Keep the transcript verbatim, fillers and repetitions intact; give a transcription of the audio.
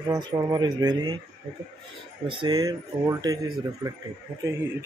Transformer is varying, okay, the same voltage is reflecting. Okay, it.